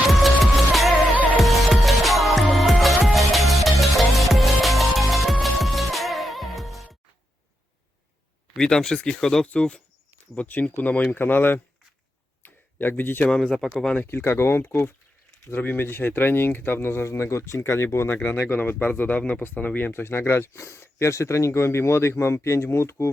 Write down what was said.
Witam wszystkich hodowców w odcinku na moim kanale. Jak widzicie, mamy zapakowanych kilka gołąbków. Zrobimy dzisiaj trening. Dawno żadnego odcinka nie było nagranego, nawet bardzo dawno postanowiłem coś nagrać. Pierwszy trening gołębi młodych, mam 5 młódków.